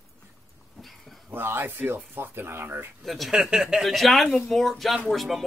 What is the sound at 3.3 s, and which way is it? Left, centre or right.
Speech, centre.